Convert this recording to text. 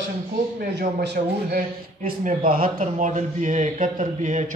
कलाशनकोव में जो मशहूर है, इसमें 72 मॉडल भी है, 71 भी है।